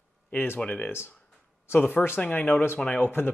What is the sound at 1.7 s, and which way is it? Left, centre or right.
Speech, left.